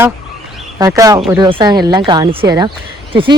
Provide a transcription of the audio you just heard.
അതൊക്കെ ഒരു ദിവസം എല്ലാം കാണിച്ചു തരാം ചേച്ചി.